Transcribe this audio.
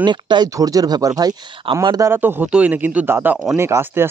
অনেকটাই ধৈর্যের ব্যাপার ভাই, আমার দ্বারা তো হতোই না, কিন্তু দাদা অনেক আস্তে।